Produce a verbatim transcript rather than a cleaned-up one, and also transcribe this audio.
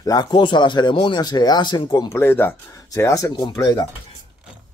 Las cosas, las ceremonias se hacen completas, se hacen completas.